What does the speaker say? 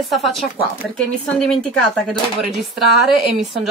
Questa faccia qua, perché mi sono dimenticata che dovevo registrare e mi sono già